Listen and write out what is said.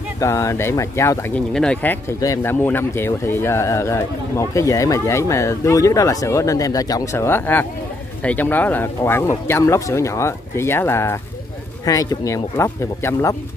Để mà trao tặng cho những cái nơi khác thì tụi em đã mua 5 triệu. Thì một cái dễ mà đưa nhất đó là sữa, nên em đã chọn sữa ha. Thì trong đó là khoảng 100 lốc sữa nhỏ, trị giá là 20.000 một lốc, thì 100 lốc.